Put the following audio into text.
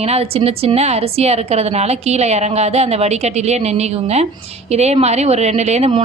அது சின்ன சின்ன அரிசியாக இருக்கிறதுனால கீழே இறங்காது, அந்த வடிகட்டிலேயே நின்றுக்குங்க. இதே மாதிரி ஒரு 2லேருந்து 3.